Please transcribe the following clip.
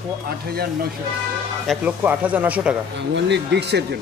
8,900। 1,08,900 টাকা। অনলি ডিস্কের জন্য।